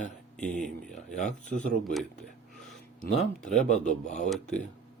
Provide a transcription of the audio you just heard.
ім'я. Як це зробити? Нам треба додати.